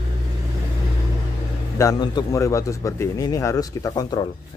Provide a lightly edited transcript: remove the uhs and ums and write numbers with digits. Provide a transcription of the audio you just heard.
Dan untuk murai batu seperti ini harus kita kontrol.